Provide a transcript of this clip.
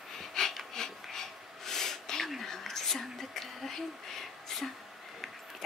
変なおじさんだから変なおじさん。